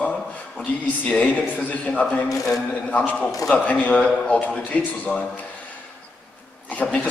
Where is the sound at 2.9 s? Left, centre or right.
Centre.